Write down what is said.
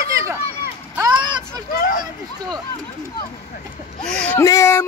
Ga! A, pa šta radiš to? Ne.